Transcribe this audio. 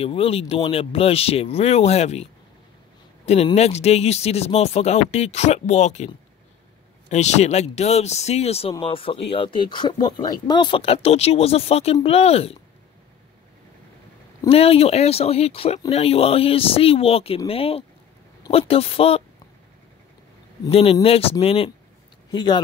Really doing that blood shit real heavy. Then the next day you see this motherfucker out there crip walking and shit, like Dub C or some motherfucker. He out there crip walking like, motherfucker, I thought you was a fucking blood. Now your ass out here crip. Now you out here C walking, man. What the fuck? Then the next minute, he got